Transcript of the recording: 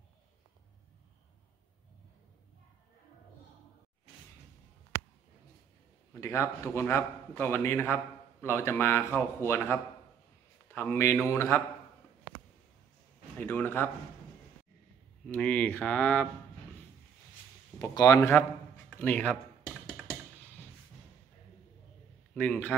สวัสดีครับทุกคนครับก็วันนี้นะครับเราจะมาเข้าครัวนะครับ ทำเมนูนะครับ ให้ดูนะครับ นี่ครับ อุปกรณ์นะครับนี่ครับ นึ่งข้